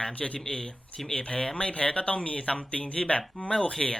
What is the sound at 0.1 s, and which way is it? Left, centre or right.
Speech, left.